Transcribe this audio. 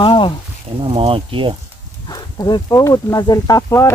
Ó. Tem na mão aqui, ó. Também foi o último, mas ele tá florando.